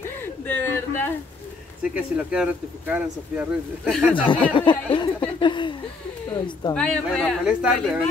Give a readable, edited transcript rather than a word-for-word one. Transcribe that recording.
De verdad. Así que si lo quiere rectificar en Sofía Ruiz. Sofía Ruiz ahí. Ahí está. Vaya, bueno, feliz tarde.